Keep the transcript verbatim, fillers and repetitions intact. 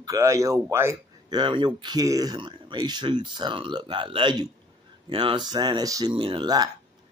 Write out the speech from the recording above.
Girl, your wife, you know what I mean, your kids, man. Make sure you tell them, look, I love you. You know what I'm saying? That shit mean a lot.